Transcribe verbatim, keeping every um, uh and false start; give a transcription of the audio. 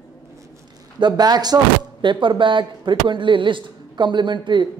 The backs of paper bag frequently list complimentary.